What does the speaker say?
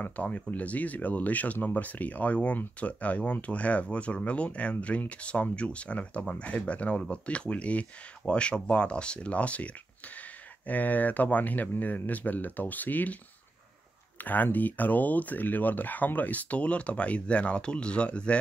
الطعام يكون لذيذ، يبقى delicious. Number 3، I want to have watermelon and drink some juice. أنا طبعا بحب أتناول البطيخ والإيه؟ وأشرب بعض العصير. طبعا هنا بالنسبة للتوصيل عندي a rose اللي الوردة الحمراء is taller، طبعا than على طول.